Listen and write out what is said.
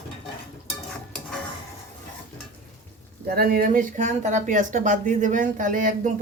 যারা নিরামিষ খান তারা পেঁয়াজটা বাদ দিয়ে দেবেন, তাহলে একদম।